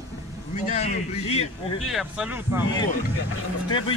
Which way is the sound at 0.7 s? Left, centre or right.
Centre.